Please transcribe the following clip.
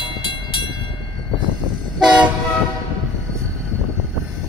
(no speech)